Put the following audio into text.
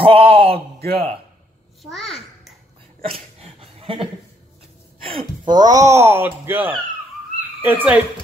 Frog. Frog. Frog. It's a.